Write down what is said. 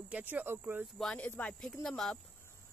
Get your okras. One is by picking them up.